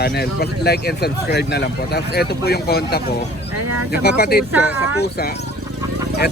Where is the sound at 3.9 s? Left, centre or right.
Left.